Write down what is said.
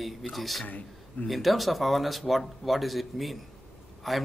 Which is, in terms of awareness, what does it mean? I am